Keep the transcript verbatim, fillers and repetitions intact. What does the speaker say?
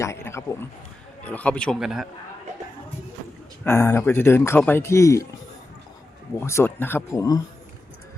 ญ่นะครับผม เดี๋ยวเราเข้าไปชมกันนะฮะ อ่าเราก็จะเดินเข้าไปที่ อุโบสถนะครับผม